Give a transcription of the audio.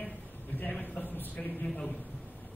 بتعمل تضخم سكاني كبير قوي.